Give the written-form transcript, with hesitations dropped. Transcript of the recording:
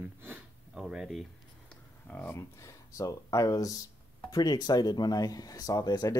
already. So I was pretty excited when I saw this. I